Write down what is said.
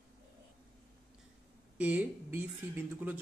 A B C বিন্দুগুলো।